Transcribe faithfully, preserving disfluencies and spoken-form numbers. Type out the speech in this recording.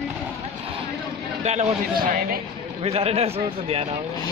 Dialogue बेचारे ने सोच दिया ना।